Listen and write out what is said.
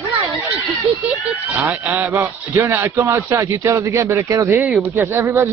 Well, Jonah, I come outside. You tell it again, but I cannot hear you because everybody's.